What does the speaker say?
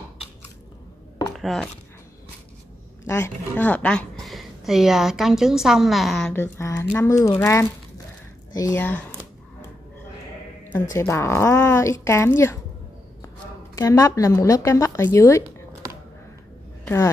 Rồi. Đây, cái hộp đây. Thì cân trứng xong là được 50 g. Thì mình sẽ bỏ ít cám vô. Cám bắp là một lớp cám bắp ở dưới. Rồi.